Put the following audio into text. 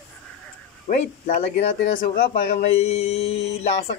Wait, lalagyan natin ng suka para may lasa.